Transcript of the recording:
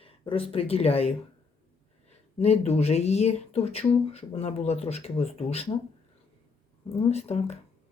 Розподіляю. Не дуже її товчу, щоб вона була трошки воздушна. Ось так.